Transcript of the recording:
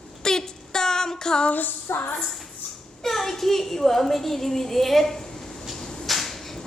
ติดตามข่าวสาร ได้ที่อีวาไม่ดีดีวีเอส